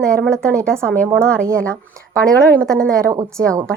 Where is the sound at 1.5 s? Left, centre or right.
Right.